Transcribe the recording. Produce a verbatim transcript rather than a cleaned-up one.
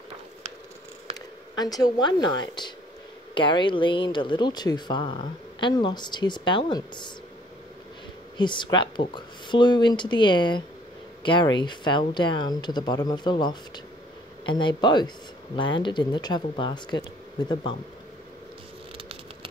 Until one night, Gary leaned a little too far and lost his balance. His scrapbook flew into the air, Gary fell down to the bottom of the loft, and they both landed in the travel basket with a bump.